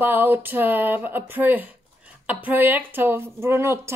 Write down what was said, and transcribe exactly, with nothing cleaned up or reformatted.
About uh, a, pro- a project of Bruno.